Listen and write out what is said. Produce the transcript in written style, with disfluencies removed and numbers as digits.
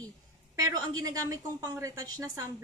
Pero ang ginagamit kong pang-retouch na sunblock